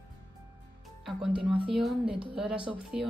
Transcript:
A continuación, de todas las opciones,